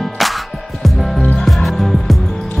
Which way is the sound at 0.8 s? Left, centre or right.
Centre.